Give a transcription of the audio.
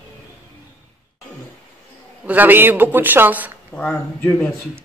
Vous avez eu beaucoup de chance. Ah, Dieu merci.